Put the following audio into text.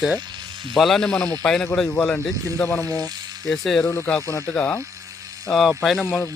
బలాన్ని మనము పైన కూడా ఇవ్వాలండి. కింద మనము వేసే ఎరువులు కాకున్నట్టుగా పైన.